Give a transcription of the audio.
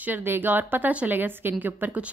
देगा और पता चलेगा स्किन के ऊपर कुछ।